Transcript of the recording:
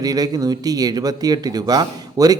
കിലോയ്ക്ക് 178 രൂപ. ഒരു